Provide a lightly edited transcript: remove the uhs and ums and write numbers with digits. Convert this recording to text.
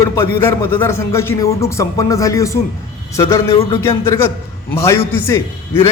पदवीधर मतदारसंघाची निवडणूक संपन्न झाली असून सदर निवडणुकीअंतर्गत महायुतीचे.